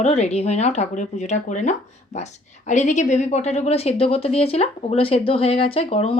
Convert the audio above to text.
Ready হয়ে নাও, ঠাকুরের পুজোটা করে নাও, বাস। আর এদিকে বেবি পটেটোগুলো সেদ্ধ করতে দিয়েছিলাম, ওগুলো সেদ্ধ হয়ে গেছে, গরম।